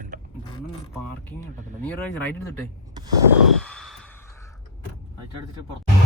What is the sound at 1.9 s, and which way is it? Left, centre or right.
Speech, centre.